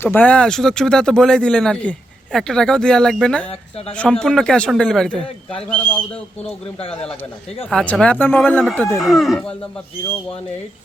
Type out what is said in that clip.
তো ভাইয়া সুযোগ সুবিধা তো বলেই দিলেন আর কি, একটা টাকাও দেওয়া লাগবে না, সম্পূর্ণ ক্যাশ অন ডেলিভারিতে। গাড়ি ভাড়া বাবুদের কোনো অগ্রিম টাকা দেওয়া লাগবে না, ঠিক আছে? আচ্ছা ভাই, আপনার মোবাইল নাম্বারটা দিয়ে দেন। Mobile number 018।